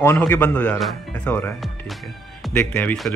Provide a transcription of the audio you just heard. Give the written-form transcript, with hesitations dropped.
On होके बंद हो जा रहा है, ऐसा हो रहा है। ठीक है, देखते हैं अभी इसका जो।